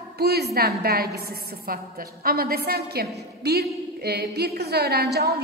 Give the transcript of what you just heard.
Bu yüzden belgisiz sıfattır. Ama desem ki bir kız öğrenci al.